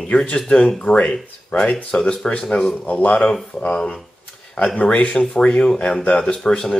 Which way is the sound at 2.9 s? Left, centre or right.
Left.